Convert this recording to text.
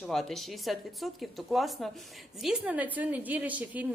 60%, то класно. Звісно, на цю неділю ще фільм.